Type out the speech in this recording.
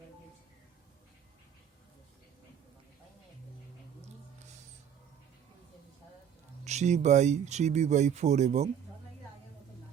3 by 3b by 4 এবং।